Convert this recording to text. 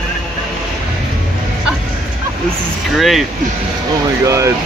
This is great. Oh my god.